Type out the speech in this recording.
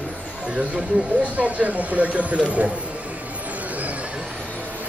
Et il y a surtout 11 centièmes entre la 4 et la 3.